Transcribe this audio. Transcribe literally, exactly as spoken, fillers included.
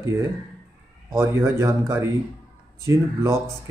है और यह जानकारी जिन ब्लॉक्स।